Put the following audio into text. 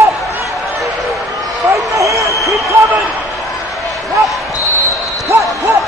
Fight the hand, keep coming. Cut, cut, cut.